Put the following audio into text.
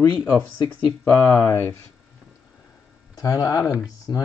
3 of 65. Tyler Adams.